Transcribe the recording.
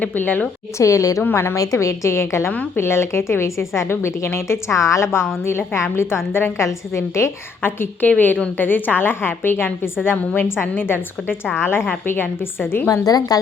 పిల్లలు చేయలేరు, మనమైతే వెయిట్ చేయగలం. పిల్లలకైతే వేసేసారు. బిర్యానీ అయితే చాలా బాగుంది. ఇలా ఫ్యామిలీతో అందరం కలిసి తింటే ఆ కిక్కే వేరు ఉంటుంది. చాలా హ్యాపీగా అనిపిస్తుంది. ఆ మూమెంట్స్ అన్నీ తలుచుకుంటే చాలా హ్యాపీగా అనిపిస్తుంది. అందరం.